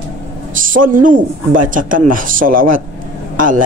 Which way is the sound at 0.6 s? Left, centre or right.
Right.